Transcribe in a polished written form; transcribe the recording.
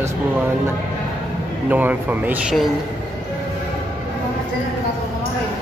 This one, no information.